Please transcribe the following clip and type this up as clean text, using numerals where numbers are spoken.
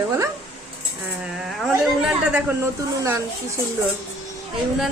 বলো। আমাদের উনানটা দেখো, নতুন উনান, কি সুন্দর এই উনান।